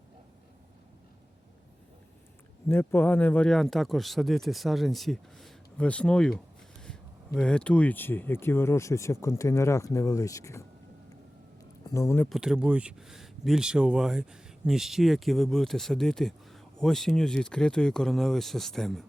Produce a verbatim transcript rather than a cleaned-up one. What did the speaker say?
Непоганий варіант також садити саджанці весною, вегетуючі, які вирощуються в контейнерах невеличких. Но вони потребують більше уваги, ніж ті, які ви будете садити осінню з відкритої кореневої системи.